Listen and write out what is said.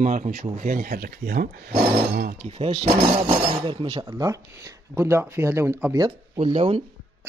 راكم تشوفوا فيها، يعني نحرك فيها ها كيفاش، يعني الله يبارك ما شاء الله. قلنا فيها لون أبيض واللون.